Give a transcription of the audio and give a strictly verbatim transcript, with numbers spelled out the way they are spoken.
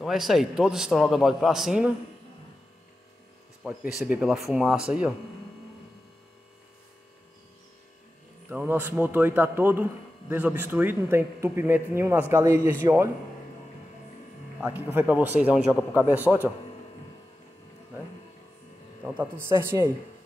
Então é isso aí, todos estão jogando óleo para cima. Vocês podem perceber pela fumaça aí, ó. Então o nosso motor aí tá todo desobstruído, não tem entupimento nenhum nas galerias de óleo. Aqui que eu falei pra vocês é onde joga pro cabeçote, ó. Né? Então tá tudo certinho aí.